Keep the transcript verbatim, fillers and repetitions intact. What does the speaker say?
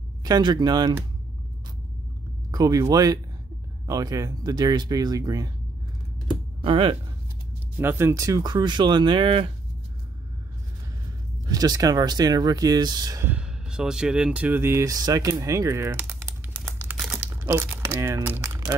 Kendrick Nunn, Coby White. Okay, the Darius Bazley green. All right. Nothing too crucial in there. Just kind of our standard rookies. So let's get into the second hanger here. Oh, and that